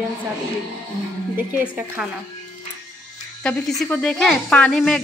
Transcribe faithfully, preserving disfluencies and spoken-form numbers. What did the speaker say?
देखिए इसका खाना, कभी किसी को देखे पानी में।